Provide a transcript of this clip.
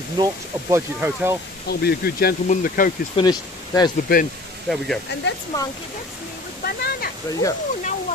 Not a budget hotel. I'll be a good gentleman. The Coke is finished. There's the bin. There we go. And that's monkey. That's me with banana. There you go. Ooh, now.